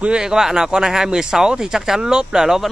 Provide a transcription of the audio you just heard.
Quý vị các bạn là con này 216 thì chắc chắn lốp là nó vẫn.